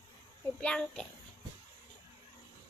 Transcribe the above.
My blanket.